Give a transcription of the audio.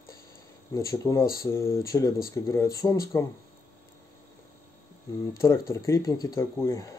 Значит, у нас Челябинск играет с Омском. Трактор крепенький такой.